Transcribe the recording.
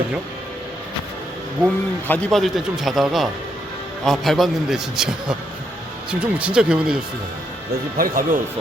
몸 body 받을 땐 좀 자다가 아, 발 받는데 진짜 지금 좀 진짜 개운해졌어요. 나 지금 발이 가벼웠어.